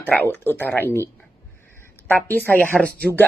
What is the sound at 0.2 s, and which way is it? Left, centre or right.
Speech, left.